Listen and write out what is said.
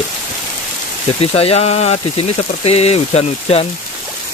Jadi saya di sini seperti hujan-hujan.